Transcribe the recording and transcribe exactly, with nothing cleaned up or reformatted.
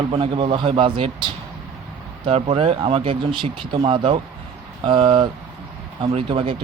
পরিকল্পনাকে বলা হয় বাজেট। তারপরে আমাকে একজন শিক্ষিত মা দাও, আমি তোমাকে একটা।